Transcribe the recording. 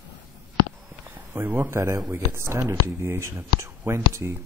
When we work that out, we get the standard deviation of 20.